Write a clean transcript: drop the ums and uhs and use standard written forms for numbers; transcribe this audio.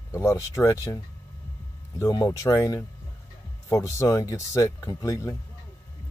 A lot of stretching, a little more training before the sun gets set completely.